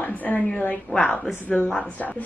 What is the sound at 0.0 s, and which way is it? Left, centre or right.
Speech, left.